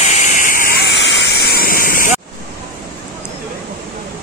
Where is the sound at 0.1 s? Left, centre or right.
Left.